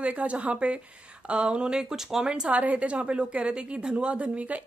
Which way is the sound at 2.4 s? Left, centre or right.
Right.